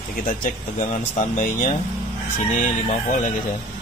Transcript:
Kita cek tegangan standby-nya. Sini 5 volt ya guys ya.